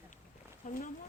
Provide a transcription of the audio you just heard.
벚나무?